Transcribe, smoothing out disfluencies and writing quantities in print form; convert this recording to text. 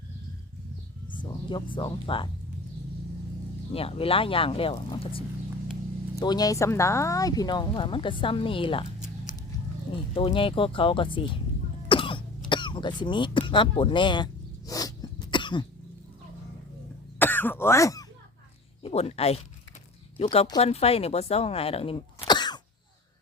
สองยกสองฝาด เนี่ย เวลาย่างแล้วมันก็สิ ตัวใหญ่ซ้ำได้พี่น้องว่ามันก็ซ้ำนี่ล่ะ นี่ตัวใหญ่ก็เขาก็สิ มันก็สิมีมาปนแน่ โอ้ย นี่ปนไอ อยู่กับควันไฟนี่บ่เศร้าง่ายดอกนี่